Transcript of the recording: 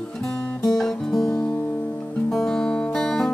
(no speech)